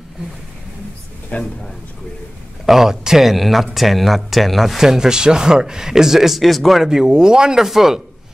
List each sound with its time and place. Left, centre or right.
1.3 s a man's voice: left
2.6 s a man's voice: centre